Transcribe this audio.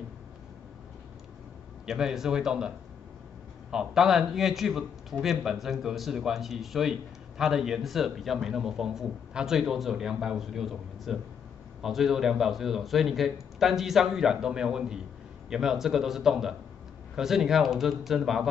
有没有也是会动的？好，当然因为 GIF 图片本身格式的关系，所以它的颜色比较没那么丰富，它最多只有256种颜色，好，最多256种，所以你可以单机上预览都没有问题，有没有？这个都是动的。可是你看，我这真的把它放。